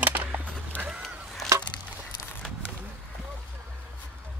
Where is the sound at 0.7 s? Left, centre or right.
Left.